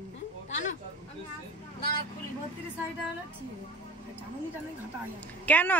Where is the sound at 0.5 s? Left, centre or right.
Left.